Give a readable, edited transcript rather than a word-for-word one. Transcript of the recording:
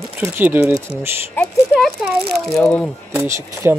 Türkiye'de üretilmiş. İyi alalım. Değişik tüken.